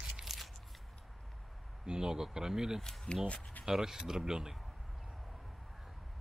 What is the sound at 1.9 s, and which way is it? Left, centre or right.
Speech, centre.